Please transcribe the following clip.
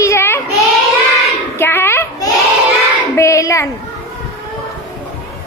चीज है? क्या है? बेलन।